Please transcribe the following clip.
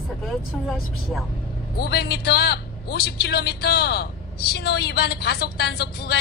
속에 주의하십시오. 500m 앞 50km 신호 위반 과속 단속 구간.